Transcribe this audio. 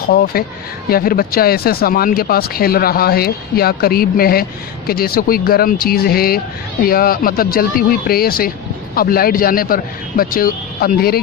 खौफ है, या फिर बच्चा ऐसे सामान के पास खेल रहा है या करीब में है कि जैसे कोई गर्म चीज़ है या मतलब जलती हुई प्रेस है। अब लाइट जाने पर बच्चे अंधेरे।